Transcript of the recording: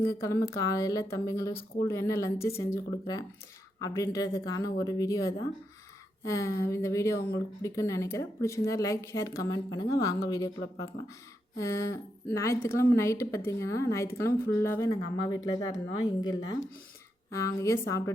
திங்கட்கிழமை காலையில் தம்பிங்களுக்கு ஸ்கூல் என்ன லஞ்சு செஞ்சு கொடுக்குறேன் அப்படின்றதுக்கான ஒரு வீடியோ தான். இந்த வீடியோ உங்களுக்கு பிடிக்கும்னு நினைக்கிறேன். பிடிச்சிருந்தா like, share, comment பண்ணுங்கள். வாங்க வீடியோக்குள்ளே பார்க்கலாம். ஞாயிற்றுக்கிழமை நைட்டு பார்த்திங்கன்னா, ஞாயிற்றுக்கிழமை ஃபுல்லாகவே நாங்கள் அம்மா வீட்டில் தான் இருந்தோம். இங்கே இல்லை, அங்கேயே சாப்பிட்டுட்டு.